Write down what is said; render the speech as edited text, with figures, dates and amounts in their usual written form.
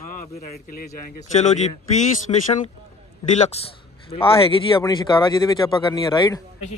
हाँ, अभी राइड के लिए जाएंगे। चलो जी, piece mission deluxe आ हैगी जी अपनी शिकारा, जिहदे विच आपां करनी है राइड।